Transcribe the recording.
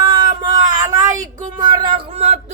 আলাইকুম।